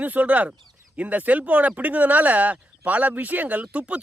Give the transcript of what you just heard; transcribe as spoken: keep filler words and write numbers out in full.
சொல்றார். இந்த செல்போனை பிடுங்கிறதுனால பல விஷயங்கள் துப்பு.